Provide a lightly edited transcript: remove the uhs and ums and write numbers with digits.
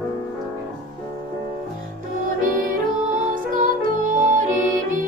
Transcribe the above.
То березка, то.